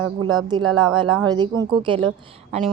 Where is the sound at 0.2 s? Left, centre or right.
Centre.